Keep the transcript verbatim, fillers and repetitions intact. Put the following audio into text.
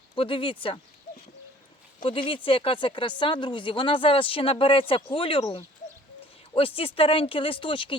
Подивіться. Подивіться, яка це краса, друзі. Вона зараз ще набереться кольору. Ось ці старенькі листочки.